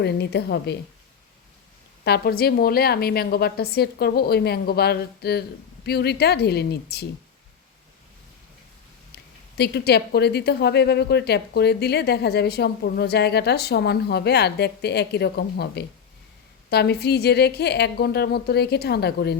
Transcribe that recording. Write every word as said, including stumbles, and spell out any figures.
করে নিতে হবে। তারপর যে মোলে আমি ম্যাঙ্গো বারটা সেট করব, ওই ম্যাঙ্গো বারের পিউরিটা ঢেলে নিচ্ছি। তো একটু ট্যাপ করে দিতে হবে, এভাবে করে ট্যাপ করে দিলে দেখা যাবে সম্পূর্ণ জায়গাটা সমান হবে আর দেখতে একই রকম হবে। তো আমি ফ্রিজে রেখে এক ঘন্টার মতো রেখে ঠান্ডা করে।